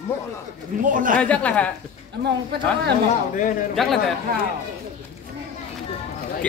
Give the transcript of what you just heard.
Anei jăk leh hă? Hă? Jăk leh hă?